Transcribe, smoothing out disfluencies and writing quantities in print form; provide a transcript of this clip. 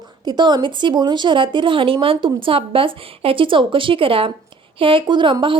तिथं अमितशी बोलून शहरातील राहणीमान, तुमचा अभ्यास याची चौकशी करा. हे ऐकून रंभा.